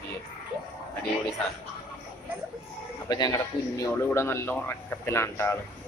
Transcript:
അടിപൊളി സാധനം. അപ്പൊ ഞങ്ങളുടെ കുഞ്ഞോള് ഇവിടെ നല്ല ഉറക്കത്തിലാണ് ആള്.